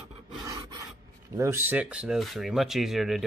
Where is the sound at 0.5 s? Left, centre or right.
Centre.